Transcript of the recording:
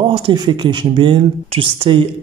Ratification bill to stay.